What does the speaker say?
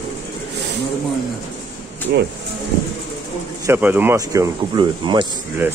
Нормально. Ой. Сейчас пойду Машке он куплю эту мазь для.